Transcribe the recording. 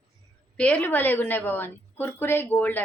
పేర్లు భలేగున్నాయి భవాని. కుర్కురే గోల్డ్.